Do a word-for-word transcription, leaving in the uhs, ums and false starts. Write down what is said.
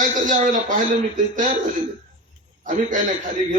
ज्या वेळेला पाहिलं मी ते तयार झालेले. आम्ही काय नाही खाली गेलो.